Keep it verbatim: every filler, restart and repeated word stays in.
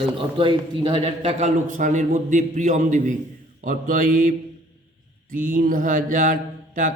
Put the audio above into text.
অতএব তিন হাজার টাকা লোকসানের মধ্যে প্রিয়ম দেবে। অতএব তিন হাজার টাকা।